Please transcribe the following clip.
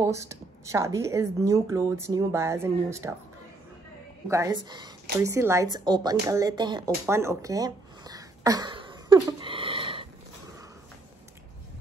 Post शादी is new clothes, new abayas and new stuff. Guys, थोड़ी सी lights open कर लेते हैं, ओपन, ओके।